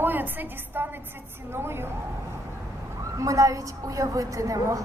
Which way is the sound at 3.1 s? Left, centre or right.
Right.